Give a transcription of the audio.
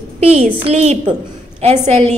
P, sleep.